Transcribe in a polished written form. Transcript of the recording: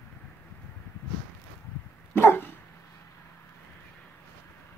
(no speech)